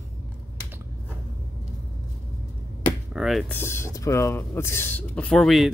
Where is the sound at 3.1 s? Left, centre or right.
Centre.